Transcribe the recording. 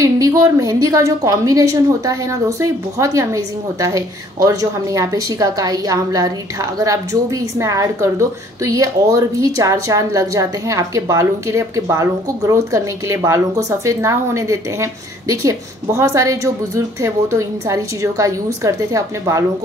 Indigo और मेहंदी का जो कॉम्बिनेशन होता है ना दोस्तों, ये बहुत ही अमेजिंग होता है। और जो हमने यहाँ पे शिकाकाई, आंवला, रीठा, अगर आप जो भी इसमें ऐड कर दो तो ये और भी चार चांद लग जाते हैं आपके बालों के लिए, आपके बालों को ग्रोथ करने के लिए, बालों को सफ़ेद ना होने देते हैं। देखिए बहुत सारे जो बुजुर्ग थे वो तो इन सारी चीज़ों का यूज़ करते थे अपने बालों को।